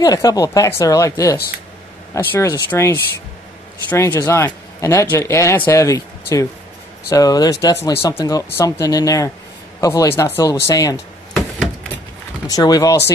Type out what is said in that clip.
Got a couple of packs that are like this. That sure is a strange, strange design. And that's heavy too. So there's definitely something in there. Hopefully it's not filled with sand. I'm sure we've all seen.